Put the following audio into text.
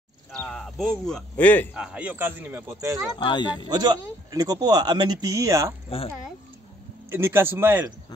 Ah, Bogwa. Eh. Ah, hiyo kazi nimepoteza. Ai. Unajua niko poa, amenipigia nikasmile.